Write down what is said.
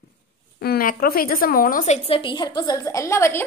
Macrophages, monocytes, T helper cells എല്ലാവരിലും.